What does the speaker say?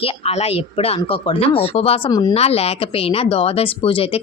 అలా ఎప్పుడు అనుకోకూడదు. ఉపవాసం ఉన్నా లేకపోయినా ద్వాదశి పూజ అయితే.